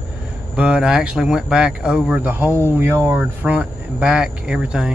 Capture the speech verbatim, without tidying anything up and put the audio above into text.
But I actually went back over the whole yard, front and back, everything.